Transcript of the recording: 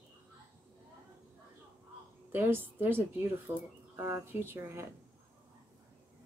There's a beautiful future ahead.